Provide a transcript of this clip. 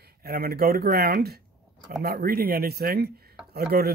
And I'm going to go to ground. I'm not reading anything. I'll go to